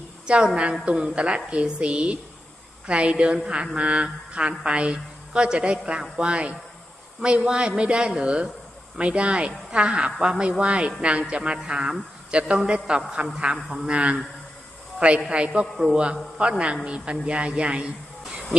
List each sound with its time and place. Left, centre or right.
0.3 s speech: right
15.3 s a man's voice: right